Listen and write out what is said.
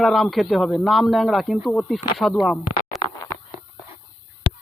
আম খেতে হবে। নাম ন্যাংড়া, কিন্তু অতি সুস্বাদু আম।